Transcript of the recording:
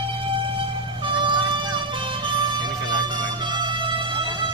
వెనక లాస్ట్ బండి.